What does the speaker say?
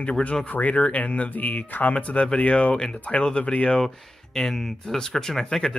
The original creator in the comments of that video, in the title of the video, in the description. I think I did.